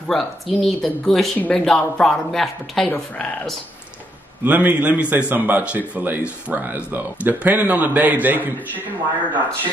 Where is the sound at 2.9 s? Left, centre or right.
Centre.